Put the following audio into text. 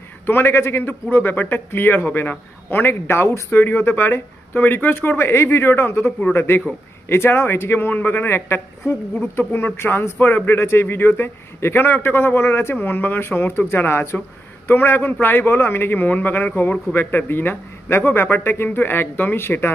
তোমাদের কাছে কিন্তু পুরো ব্যাপারটা ক্লিয়ার হবে না, অনেক ডাউটস তৈরি হতে পারে। তো আমি রিকোয়েস্ট করবো এই ভিডিওটা অন্তত পুরোটা দেখো। এছাড়াও এটিকে মোহনবাগানের একটা খুব গুরুত্বপূর্ণ ট্রান্সফার আপডেট আছে এই ভিডিওতে। এখানেও একটা কথা বলার আছে, মোহনবাগান সমর্থক যারা আছো তোমরা এখন প্রায় বলো আমি নাকি মোহনবাগানের খবর খুব একটা দিই না। দেখো ব্যাপারটা কিন্তু একদমই সেটা।